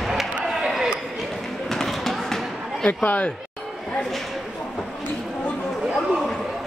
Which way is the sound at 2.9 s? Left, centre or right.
Left.